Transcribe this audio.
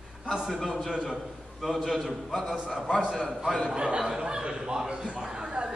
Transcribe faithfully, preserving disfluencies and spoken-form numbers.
I said, don't judge a, don't judge a, I, I probably said, I probably didn't come out right. Don't judge a box.